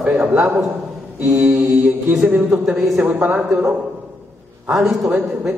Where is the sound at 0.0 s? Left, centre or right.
Right.